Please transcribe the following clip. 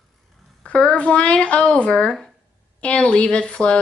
Curve line over and leave it flow.